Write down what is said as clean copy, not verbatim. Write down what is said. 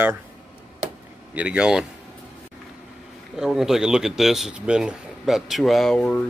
Get it going. All right, we're going to take a look at this. It's been about 2 hours.